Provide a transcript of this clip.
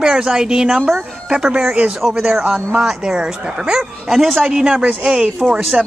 Bear's ID number. Pepper Bear is over there on my, there's Pepper Bear, and his ID number is A47.